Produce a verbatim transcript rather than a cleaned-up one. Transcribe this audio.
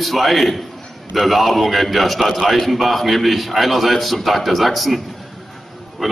Zwei Bewerbungen der Stadt Reichenbach, nämlich einerseits zum Tag der Sachsen.